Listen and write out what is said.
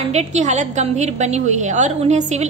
की हालत गंभीर बनी हुई है और उन्हें सिविल।